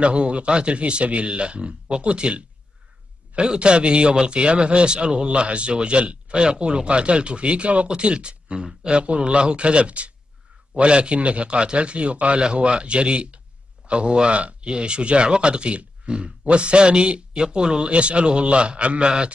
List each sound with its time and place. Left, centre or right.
0.0 s speech: right
3.5 s a man's voice: right